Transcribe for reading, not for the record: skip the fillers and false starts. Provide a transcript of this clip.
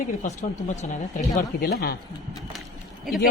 First ಒಂದು ತುಂಬ ಚೆನ್ನಾಗಿದೆ, ಥ್ರೆಡ್ ವರ್ಕ್ ಇದೆಯಲ್ಲ. ಹಾಂ. ಇದು.